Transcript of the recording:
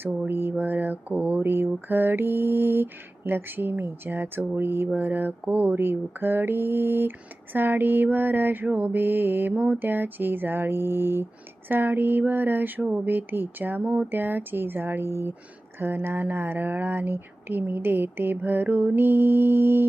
चोळीवर कोरीव खडी, लक्ष्मीच्या चोळीवर कोरीव खडी, साडीवर शोभे मोत्याची जाळी, साडीवर शोभे तिच्या मोत्याची जाळी. खणा नारळानी मी देते भरुनी.